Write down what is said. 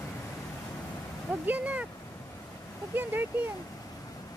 Huwag yan, nak. Huwag yan, dirty yan.